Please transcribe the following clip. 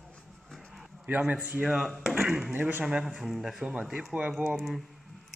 Wir haben jetzt hier Nebelscheinwerfer von der Firma Depo erworben.